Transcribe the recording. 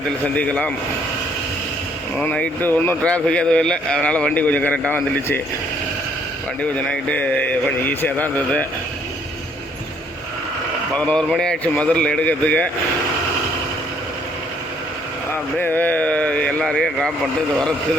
சந்திக்கலாம். நைட்டு ஒன்றும் டிராஃபிக் எதுவும் இல்லை. அதனால் வண்டி கொஞ்சம் கரெக்டாக வந்துடுச்சு. வண்டி கொஞ்சம் நைட்டு கொஞ்சம் ஈஸியாக தான் இருந்தது. 11 மணி ஆயிடுச்சு மதுரையில் எடுக்கிறதுக்கு. அப்படியே எல்லாரையும் ட்ராப் பண்ணிட்டு இது வரது.